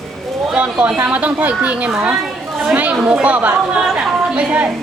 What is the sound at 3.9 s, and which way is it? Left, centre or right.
Chatter, right.